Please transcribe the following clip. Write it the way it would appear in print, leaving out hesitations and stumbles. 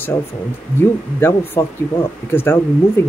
Cell phone, that will fuck you up because that will be moving.